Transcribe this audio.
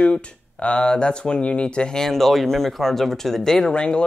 That's when you need to hand all your memory cards over to the data wrangler.